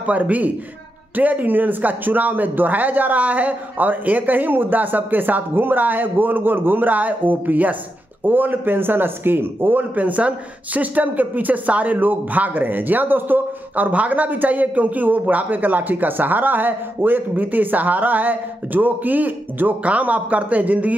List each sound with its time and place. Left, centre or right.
0.0 s a man's voice: right